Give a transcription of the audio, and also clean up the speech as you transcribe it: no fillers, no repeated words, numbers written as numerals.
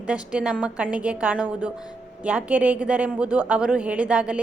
ನಮ್ಮ ಕಣ್ಣಿಗೆ ಕಾಣುವುದು. ಯಾಕೆ ರೇಗಿದರೆಂಬುದು ಅವರು ಹೇಳಿದಾಗಲೇ.